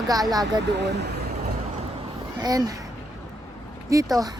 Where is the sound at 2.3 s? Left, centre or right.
Centre.